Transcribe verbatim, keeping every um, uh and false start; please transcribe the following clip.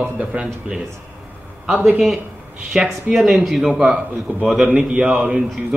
Of the French plays. अब देखें, Shakespeare ने इन चीज़ों का उसको बॉदर नहीं किया और इन चीज़ों।